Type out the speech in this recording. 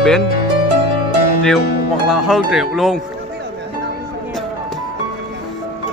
Biển triệu hoặc là hơn triệu luôn.